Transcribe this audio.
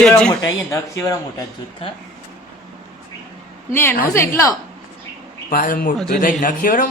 મોટા એ નખ સેવડા મોટા જોતા. નેનો છે એટલો. પાછો મોટો થાય, નખ સેવડો.